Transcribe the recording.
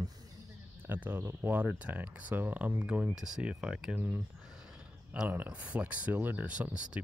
At the water tank. So I'm going to see if I can, I don't know, flex seal it or something stupid.